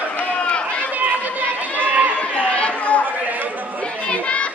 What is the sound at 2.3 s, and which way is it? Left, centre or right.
Chatter, left.